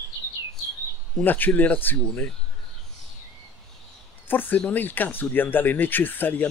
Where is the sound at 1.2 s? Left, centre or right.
Left.